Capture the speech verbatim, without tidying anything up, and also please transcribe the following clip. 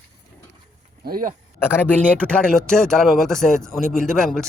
এখানে বিল নিয়ে একটু ঠেলাঠেলি হচ্ছে। জালাল ভাই বলতেছে উনি বিল দেবে, আমি বলছি।